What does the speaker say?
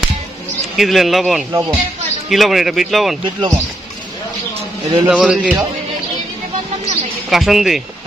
কি দিলেন? লবণ। লবণ। কি লবণ এটা? বিট লবণ। বিট লবণ। এটা হলো তারপরে কি? কাসন্দি।